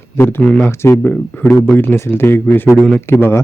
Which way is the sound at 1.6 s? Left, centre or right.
Left.